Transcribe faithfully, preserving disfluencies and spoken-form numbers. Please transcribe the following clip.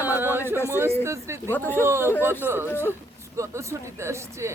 সমস্ত স্মৃতি গত ও গত গত ছুটিতে আসছে।